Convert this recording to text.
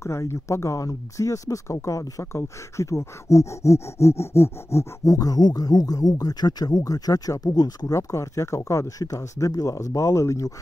Ukraiņu pagānu dziesmas, kaut kādu sakal šito uga, uga, uga, uga, čača, uga, čača, ugunskuru apkārt, ja kaut kādas šitās debilās bāleliņu.